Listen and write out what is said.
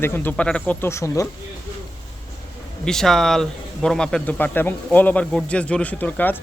দেখুন দোপাট্টাটা কত সুন্দর, বিশাল বড় মাপের দোপাট্টা এবং all over gorgeous জরি সুতোর কাজ।